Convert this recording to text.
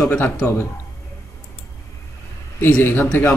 থাকতে হবে। এই যে এখান থেকে।